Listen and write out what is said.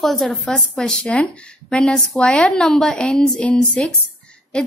False first question, when a square number ends in 6, its